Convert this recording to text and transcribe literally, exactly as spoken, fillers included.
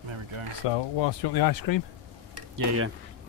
There we go. So, whilst you want the ice cream? Yeah, yeah.